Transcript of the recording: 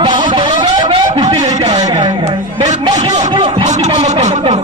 बाहर तोड़ोगे कुश्ती नहीं कराएंगे। फालतू काम मत करो।